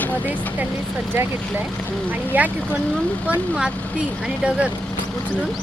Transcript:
मध्येच त्यांनी सज्जा घेतलाय आणि या ठिकाणून पण माती आणि डगर उचलून.